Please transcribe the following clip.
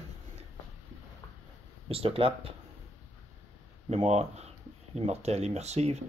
Mr. Clap, Mémoire immortelle immersive.